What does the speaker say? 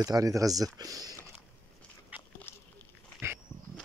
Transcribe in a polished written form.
Tani d ɣa zzat.